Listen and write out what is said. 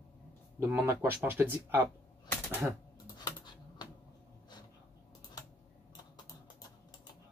Demande à quoi je pense, je te dis hop.